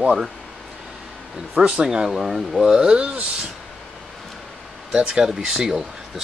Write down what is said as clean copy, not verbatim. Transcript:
Water. And the first thing I learned was that's got to be sealed. The